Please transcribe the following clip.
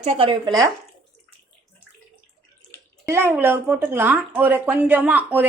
பச்சை கருவேப்பிலை எல்லாம் இவ்வளோ போட்டுக்கலாம். ஒரு கொஞ்சமாக ஒரு